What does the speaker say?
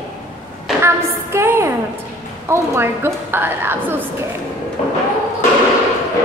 I'm scared. Oh my God, I'm so scared.